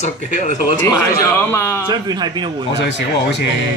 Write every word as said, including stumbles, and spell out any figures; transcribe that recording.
十幾啊！你同我買咗啊嘛。張券喺邊度換㗎？我最少喎，好似。